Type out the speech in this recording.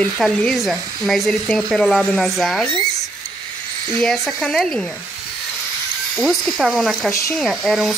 Ele tá lisa, mas ele tem o perolado nas asas e essa canelinha. Os que estavam na caixinha eram